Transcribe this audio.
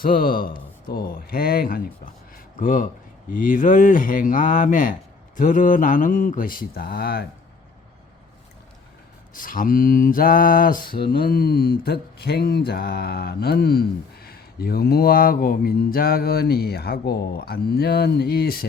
또 행하니까 그 일을 행함에 드러나는 것이다. 삼자서는 덕행자는 여무하고 민자건이 하고 안년이.